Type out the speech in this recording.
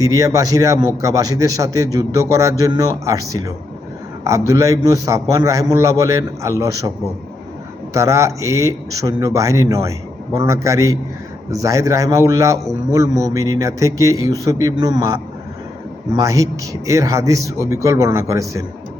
সিরিয়াবাসীরা মক্কাবাসীদের সাথে যুদ্ধ করার জন্য আসছিল। আবদুল্লাহ ইবনু সাফওয়ান রাহিমাহুল্লাহ বলেন, আল্লাহর শপথ, তারা এ সৈন্যবাহিনী নয়। বর্ণনাকারী জাহিদ রাহিমাহুল্লাহ উম্মুল মুমিনিনা থেকে ইউসুফ ইবনু মাহিক এর হাদিস অবিকল বর্ণনা করেছেন।